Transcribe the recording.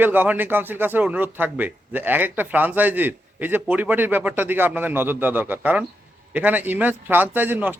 Governing council কাছে অনুরোধ থাকবে যে এক একটা ফ্রাঞ্চাইজির এই যে পরিপাটির ব্যাপারটার দিকে আপনাদের নজর দেওয়া দরকার, কারণ এখানে ইমেজ ফ্রাঞ্চাইজি নষ্ট।